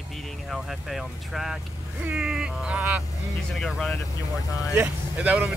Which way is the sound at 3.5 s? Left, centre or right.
Centre.